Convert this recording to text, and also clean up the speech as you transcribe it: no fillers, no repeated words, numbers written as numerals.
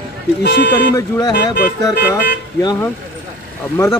तो इसी कड़ी में जुड़ा है बस्तर का यह मर्दा।